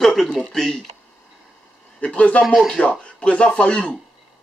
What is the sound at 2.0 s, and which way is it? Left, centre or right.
Speech, left.